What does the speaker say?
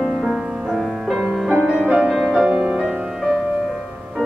(no speech)